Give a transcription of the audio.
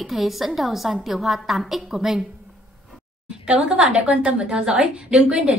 Thế dẫn đầu dàn tiểu hoa 8X của mình. Cảm ơn các bạn đã quan tâm và theo dõi. Đừng quên để